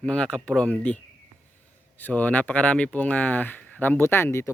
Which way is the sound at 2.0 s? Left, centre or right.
Left.